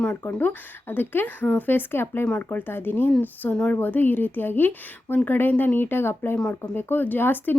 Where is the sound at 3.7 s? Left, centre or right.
Left.